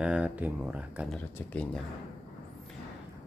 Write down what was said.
Dimurahkan rezekinya.